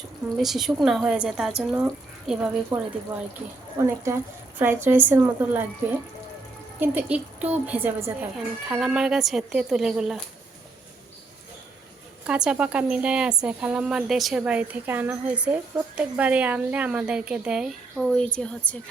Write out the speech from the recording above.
বেশি শুকনা হয়ে যায়, তার জন্য এভাবে করে দিব আর কি। অনেকটা ফ্রাইড রাইসের মতো লাগবে, কিন্তু একটু ভেজা ভেজা থাকে। খালাম্মার গাছে তেঁতুল এগুলা কাঁচা পাকা মিলাই আছে। খালাম্মার দেশের বাড়ি থেকে আনা হয়েছে, প্রত্যেকবারে আনলে আমাদেরকে দেয়। ওই যে হচ্ছে।